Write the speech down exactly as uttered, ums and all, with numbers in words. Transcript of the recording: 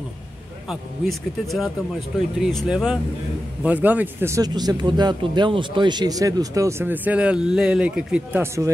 Ако го искате, цената му е сто и трийсет лева. Възглавниците също се продават отделно сто и шейсет до сто и осемдесет лева. Леле, какви тасове!